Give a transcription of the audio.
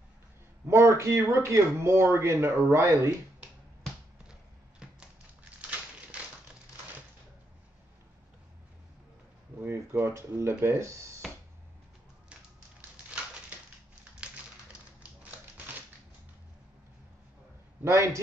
Marquee rookie of Morgan Rielly. We've got Lebes.